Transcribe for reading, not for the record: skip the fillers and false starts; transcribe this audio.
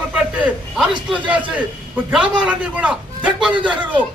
పెట్టి అరెస్టులు చేసి గ్రామాలన్నీ కూడా దిగ్బంధం చేశారు.